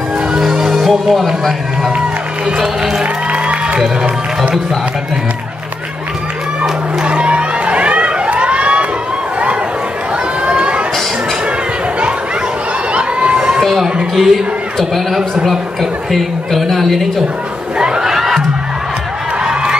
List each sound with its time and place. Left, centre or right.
0.3 s music: centre
0.8 s speech: centre
2.5 s run: centre
3.0 s music: right
7.0 s music: right
8.3 s emergency vehicle: right
10.4 s a sound: right
12.9 s crowd: right
14.1 s a woman's voice: centre
15.4 s a woman's voice: centre
17.7 s a sound: right
18.0 s crowd: centre
19.4 s a sound: right